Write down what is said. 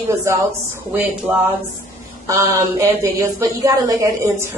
Results with blogs and videos, but you got to look at it in